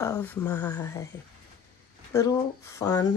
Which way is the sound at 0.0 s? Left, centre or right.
Centre.